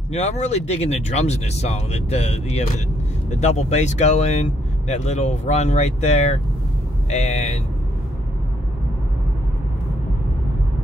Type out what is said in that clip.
You know, I'm really digging the drums in this song. You have the double bass going, that little run right there, and